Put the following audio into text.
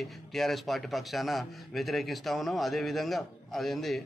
TRS party పక్షాన వ్యతిరేకిస్తూ ఉన్నాం. అదేవిధంగా అదేంది.